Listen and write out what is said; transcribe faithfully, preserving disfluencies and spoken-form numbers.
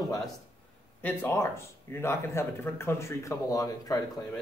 West. It's ours. You're not gonna have a different country come along and try to claim it.